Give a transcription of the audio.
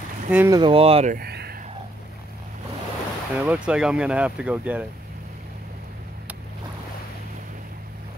Into the water. And it looks like I'm gonna have to go get it.